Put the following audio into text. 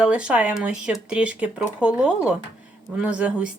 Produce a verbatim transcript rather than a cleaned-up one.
Залишаємо, щоб трішки прохололо, воно загустіло.